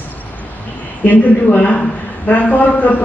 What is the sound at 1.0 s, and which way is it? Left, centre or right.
A man's voice, left.